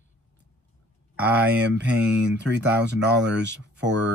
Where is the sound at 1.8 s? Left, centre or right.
Right.